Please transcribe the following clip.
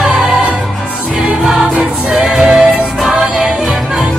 Śpiewamy przyjdź, Panie, niech.